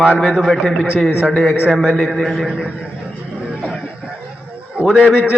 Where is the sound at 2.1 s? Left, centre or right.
Centre.